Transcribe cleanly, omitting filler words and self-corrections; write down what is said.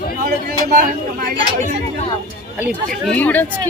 খালি ভিড় আজকে।